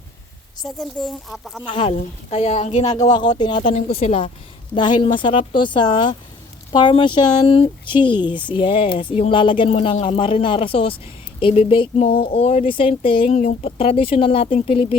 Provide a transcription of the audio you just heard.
Second thing, apakamahal. Kaya ang ginagawa ko, tinatanim ko sila dahil masarap to sa Parmesan cheese. Yes, yung lalagyan mo ng marinara sauce, i-bake mo, or the same thing, yung traditional nating Pilipino.